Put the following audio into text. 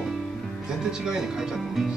全然違う絵に描いちゃってもいいし。